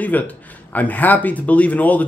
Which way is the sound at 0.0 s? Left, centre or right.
Left.